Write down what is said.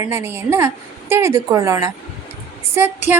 ವರ್ಣನೆಯನ್ನು ತಿಳಿದುಕೊಳ್ಳೋಣ. ಸತ್ಯಂ.